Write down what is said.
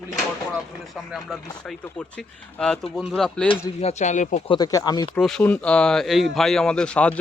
পরপর আপনাদের সামনে আমরা দৃশ্যায়িত করছি। তো বন্ধুরা, প্লেস রিভিয়ার চ্যানেলের পক্ষ থেকে আমি প্রসূন, এই ভাই আমাদের সাহায্য।